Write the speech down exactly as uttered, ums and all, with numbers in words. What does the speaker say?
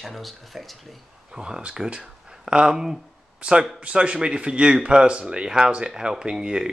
Channels effectively. Oh, that was good. Um, so social media for you personally, how's it helping you?